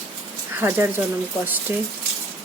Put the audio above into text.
হাজার জনম কষ্টে।